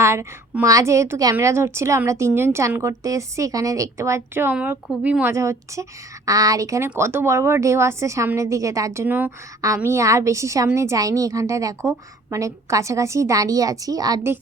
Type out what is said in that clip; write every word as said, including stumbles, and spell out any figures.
আর মা যেহেতু ক্যামেরা ধরছিল, আমরা তিনজন চান করতে এসেছি। এখানে দেখতে পাচ্ছ আমার খুবই মজা হচ্ছে। আর এখানে কত বড় বড় ঢেউ আসছে সামনের দিকে, তার জন্য আমি আর বেশি সামনে যাইনি। এখানটায় দেখো মানে কাছাকাছি দাঁড়িয়ে আছি। আর দেখ।